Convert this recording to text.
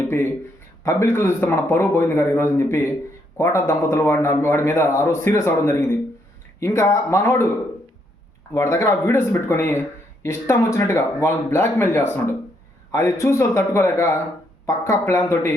చెప్పి పబ్లిక్లో చూస్తే మన పరువు పోయింది గారు ఈరోజు అని చెప్పి కోట దంపతులు వాడి మీద ఆ రోజు సీరియస్ అవ్వడం జరిగింది. ఇంకా మనోడు వాడి దగ్గర ఆ వీడియోస్ పెట్టుకొని ఇష్టం వచ్చినట్టుగా వాళ్ళని బ్లాక్మెయిల్ చేస్తున్నాడు. అది చూసి వాళ్ళు తట్టుకోలేక పక్కా ప్లాన్ తోటి.